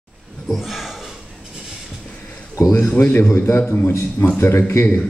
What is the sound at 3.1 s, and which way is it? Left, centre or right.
Speech, left.